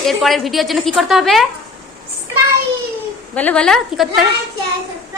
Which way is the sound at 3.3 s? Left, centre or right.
Centre.